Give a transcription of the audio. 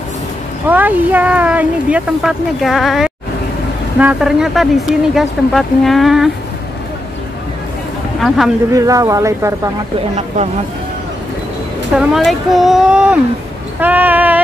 Oh iya, ini dia tempatnya guys. Nah, ternyata di sini guys tempatnya. Alhamdulillah, wah lebar banget tuh, enak banget. Assalamualaikum. Hai.